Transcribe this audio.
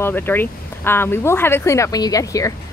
Little bit dirty. We will have it cleaned up when you get here.